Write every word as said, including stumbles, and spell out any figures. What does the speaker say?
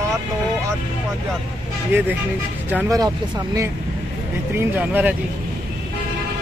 नौ आठ पाँच आठ। ये देखने जानवर आपके सामने, बेहतरीन जानवर है जी।